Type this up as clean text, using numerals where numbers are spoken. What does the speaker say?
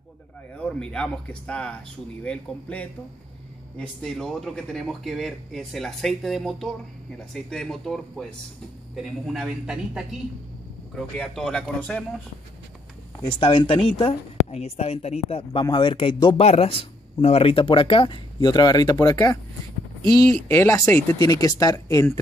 Del radiador, miramos que está a su nivel completo. Lo otro que tenemos que ver es el aceite de motor. El aceite de motor, pues tenemos una ventanita aquí. Creo que ya todos la conocemos. Esta ventanita, en esta ventanita vamos a ver que hay dos barras, una barrita por acá y otra barrita por acá. Y el aceite tiene que estar entre